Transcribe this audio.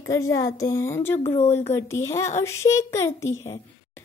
कर जाते हैं जो ग्रोल करती है और शेक करती है।